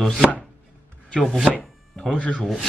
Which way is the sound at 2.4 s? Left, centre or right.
Centre.